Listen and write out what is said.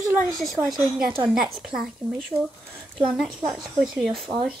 Like and subscribe so we can get our next plaque and make sure, because our next plaque is supposed to be a 5.